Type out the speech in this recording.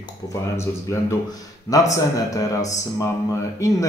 Kupowałem ze względu na cenę. Teraz mam inne.